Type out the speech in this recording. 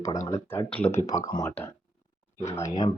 படங்களை தேட்டரில் போய் பார்க்க மாட்டேன். இவர் நான் ஏன்?